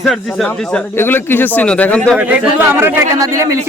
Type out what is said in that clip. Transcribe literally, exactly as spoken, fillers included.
এগুলো কিসের চিহ্ন দেখান তো। এগুলো আমরা টাকা না দিলে।